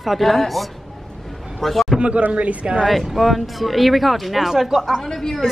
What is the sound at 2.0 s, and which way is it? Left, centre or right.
Speech, right.